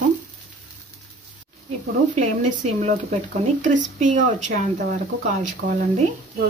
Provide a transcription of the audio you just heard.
ఇప్పుడు ఫ్లేమ్ని సిమ్లోకి పెట్టుకొని క్రిస్పీగా వచ్చేంత వరకు కాల్చుకోవాలండి.